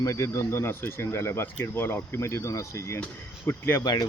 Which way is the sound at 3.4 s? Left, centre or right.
Left.